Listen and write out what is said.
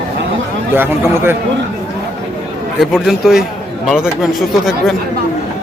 তো এখনকার মতো এ পর্যন্তই। ভালো থাকবেন, সুস্থ থাকবেন।